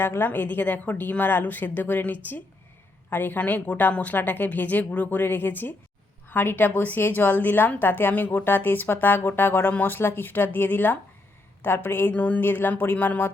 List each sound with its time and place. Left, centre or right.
0.0 s a woman's voice: left